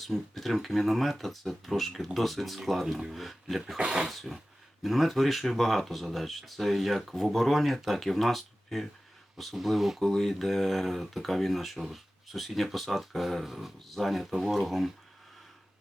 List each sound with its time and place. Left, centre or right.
0.0 s speech: centre
2.8 s speech: centre
3.1 s speech: centre
3.8 s speech: centre
4.1 s speech: centre
10.0 s speech: centre